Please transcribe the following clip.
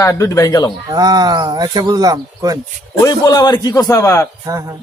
দুটি ভেঙে গেলাম। হ্যাঁ, আচ্ছা বুঝলাম, কোন। ওই পোলা আবার কি করছে আবার? হ্যাঁ হ্যাঁ।